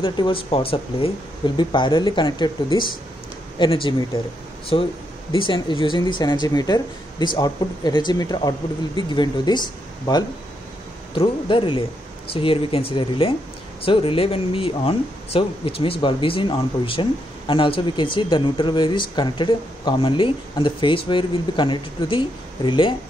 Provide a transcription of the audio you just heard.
230 volts power supply will be parallelly connected to this energy meter. So this using this energy meter, this output energy meter output will be given to this bulb through the relay. So here we can see the relay. So relay when we on, so which means bulb is in on position, and also we can see the neutral wire is connected commonly and the phase wire will be connected to the relay.